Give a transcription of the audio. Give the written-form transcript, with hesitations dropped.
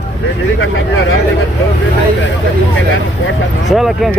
Liga a chave geral, liga de novo, pegar, não corta não. Cela.